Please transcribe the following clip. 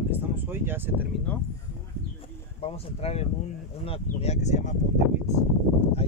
Estamos hoy ya se terminó. Vamos a entrar en una comunidad que se llama Pontewitz. Ahí.